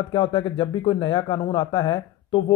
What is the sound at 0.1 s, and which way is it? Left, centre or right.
Speech, left.